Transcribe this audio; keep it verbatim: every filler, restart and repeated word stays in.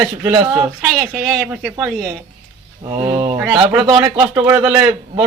চলে আসছো? ছাইয়া ছাইয়া বসে পলিয়ে। ও, তারপরে তো অনেক কষ্ট করে তাহলে।